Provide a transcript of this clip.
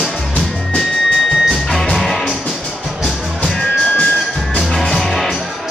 (no speech)